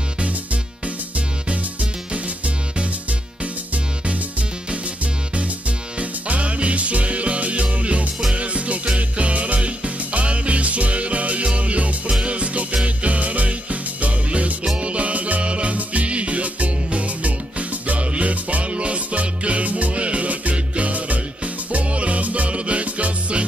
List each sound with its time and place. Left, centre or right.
1.1 s music: right
5.9 s music: right